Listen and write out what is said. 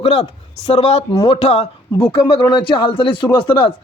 कोकणात सर्वात मोठा भूकंप घडवण्याची हालचाली सुरू असतानाच.